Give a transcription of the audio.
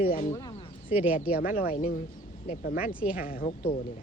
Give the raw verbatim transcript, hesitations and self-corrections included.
ซื้ออัน ซื้อแดดเดียวมาร้อยหนึ่งได้ประมาณสี่ห้าหกตัวนี่ล่ะ.